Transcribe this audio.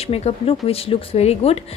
Makeup look which looks very good.